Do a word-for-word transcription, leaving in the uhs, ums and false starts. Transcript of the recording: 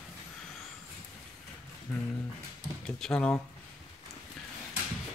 음, 괜찮아.